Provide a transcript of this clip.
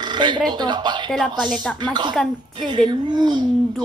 El reto de la paleta más gigante del mundo.